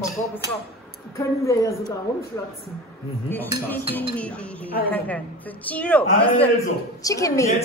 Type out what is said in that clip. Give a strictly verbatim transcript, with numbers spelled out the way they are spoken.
火锅不错。 Können wir ja sogar rumschlotzen. 嘿嘿嘿嘿嘿嘿，看看这鸡肉，这是 chicken meat。